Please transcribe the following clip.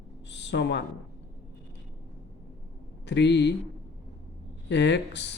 সমান 3x।